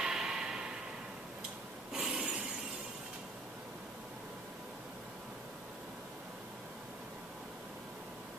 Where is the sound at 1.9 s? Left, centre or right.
Centre.